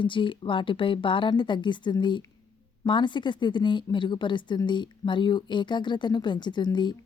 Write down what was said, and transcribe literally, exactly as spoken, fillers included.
వాటిపై భారాన్ని తగ్గిస్తుంది, మానసిక స్థితిని మెరుగుపరుస్తుంది మరియు ఏకాగ్రతను పెంచుతుంది.